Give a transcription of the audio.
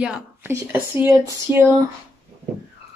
Ja, ich esse jetzt hier.